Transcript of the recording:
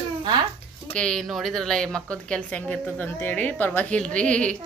ಹಾಂ, ಓಕೆ, ನೋಡಿದ್ರಲ್ಲ ಈ ಮಕ್ಕಳದ ಕೆಲಸ ಹೆಂಗಿರ್ತದ ಅಂತೇಳಿ. ಪರವಾಗಿಲ್ರಿ.